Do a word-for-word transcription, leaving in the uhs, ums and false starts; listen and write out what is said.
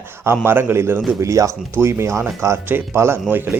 அம்மரங்களிலிருந்து வெளியாகும் தூய்மையான காற்றே பல நோய்களை